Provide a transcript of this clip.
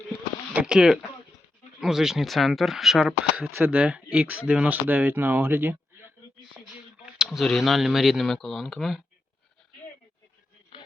Такий музичний центр Sharp CD X99 на огляді з оригінальними рідними колонками.